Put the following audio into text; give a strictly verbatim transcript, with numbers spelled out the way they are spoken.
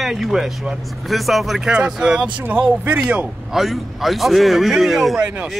You at, shorty? This all for the camera, son. I'm shooting a whole video. Are you? Are you shooting a video right now?